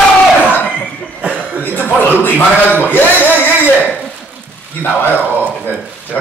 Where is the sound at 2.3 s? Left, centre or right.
Right.